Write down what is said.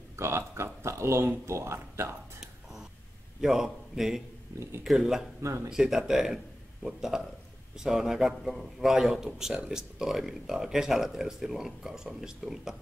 Kaat kautta longboardaat. Joo, niin. Kyllä, No niin. Sitä teen. Mutta se on aika rajoituksellista toimintaa. Kesällä tietysti lonkkaus onnistuu, mutta.